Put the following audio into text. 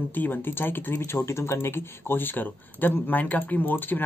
बनती, चाहे कितनी भी छोटी तुम करने की कोशिश करो। जब माइनक्राफ्ट की मोड्स की।